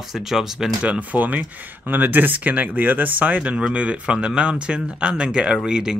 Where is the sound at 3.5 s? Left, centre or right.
Right.